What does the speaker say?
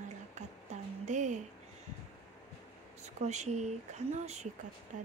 なかったので、少し悲しかった。